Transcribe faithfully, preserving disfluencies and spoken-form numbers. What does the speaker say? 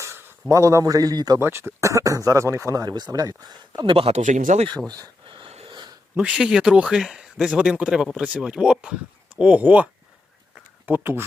Мало нам уже й літа, бачите? Зараз вони фонарь виставляють. Там небагато вже їм залишилось. Ну, ще є трохи. Десь годинку треба попрацювати. Оп! Ого! Потужно.